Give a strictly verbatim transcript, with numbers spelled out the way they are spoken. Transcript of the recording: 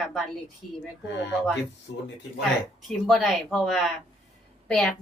บ้านเลขที่แม่ครู เพราะว่า เจ็ดศูนย์นี่ทิ้งบ่ได้ ค่ะ ถิ้มบ่ได้ เพราะว่าแปด